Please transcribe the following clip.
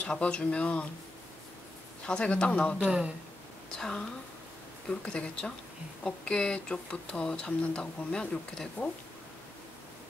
잡아주면 자세가 딱 나왔죠. 네. 자, 이렇게 되겠죠? 네. 어깨 쪽부터 잡는다고 보면 이렇게 되고.